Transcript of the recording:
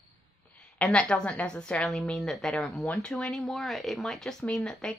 And that doesn't necessarily mean that they don't want to anymore. It might just mean that they